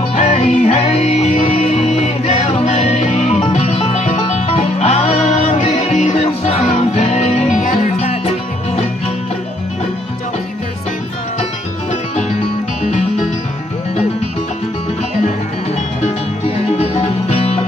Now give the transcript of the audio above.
Hey, hey, Delamain, I'll get even someday. Yeah, there's that too. People don't keep their same phone. They